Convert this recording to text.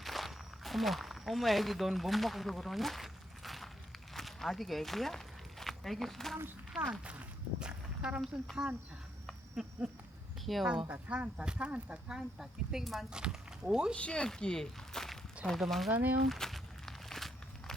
어머. 어머, 애기 너는 못 먹어서 그러냐? 아직 애기야? 애기 사람 손 다 안 타. 사람 손 다 안 타. 귀여워. 다 안 타, 다 안 타, 다 안 타, 다 안 타. 귀때기 만. 오이 새끼. 잘 도망가네요.